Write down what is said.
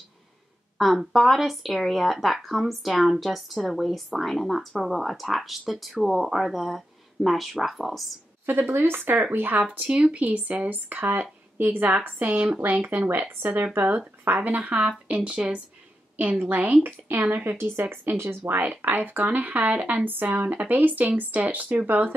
bodice area that comes down just to the waistline, and that's where we'll attach the tulle or the mesh ruffles. For the blue skirt, we have two pieces cut the exact same length and width. So they're both 5.5 inches in length and they're 56 inches wide. I've gone ahead and sewn a basting stitch through both